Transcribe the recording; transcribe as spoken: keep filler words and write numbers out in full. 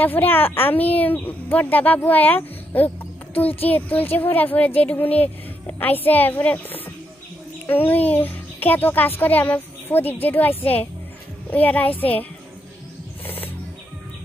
তারপরে আমি বড়দা বাবু আয়া তুলছি তুলছি পরে পরে জেঠুমনি আইসে, পরে ওই খেত কাজ করে আমার প্রদীপ জেঠু আইসে, ইয়ারা আইসে।